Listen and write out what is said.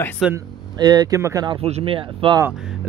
أحسن. كما كنعرفوا جميع.